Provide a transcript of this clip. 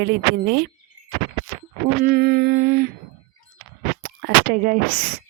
ಹೇಳಿದ್ದೀನಿ. ಅಷ್ಟೇ ಗೈಸ್.